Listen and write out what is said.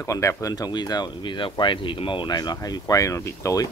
Còn đẹp hơn trong video. Video quay thì cái màu này nó hay quay nó bị tối.